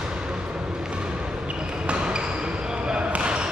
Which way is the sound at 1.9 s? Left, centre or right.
Right.